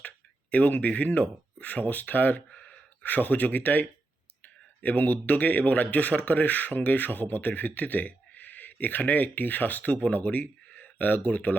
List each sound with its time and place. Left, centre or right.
0.5 s speech: left